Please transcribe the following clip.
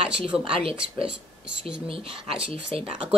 Actually from AliExpress, excuse me, actually saying that. I got